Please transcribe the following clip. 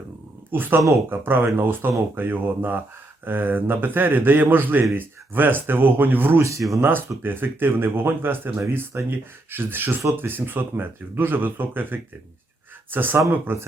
Установка, правильна установка його на БТРі дає можливість вести вогонь в русі, в наступі, ефективний вогонь вести на відстані 600-800 метрів. Дуже висока ефективність. Це саме в процесі.